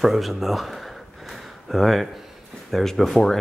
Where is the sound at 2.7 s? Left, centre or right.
Centre.